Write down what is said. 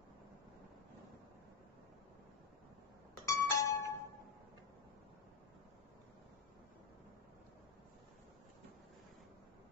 (no speech)